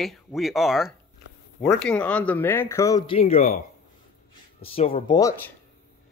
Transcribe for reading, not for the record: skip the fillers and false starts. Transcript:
We are working on the Manco Dingo, the silver bullet.